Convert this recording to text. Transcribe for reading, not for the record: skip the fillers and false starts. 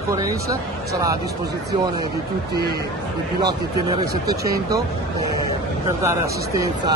Race sarà a disposizione di tutti i piloti Ténéré 700 per dare assistenza.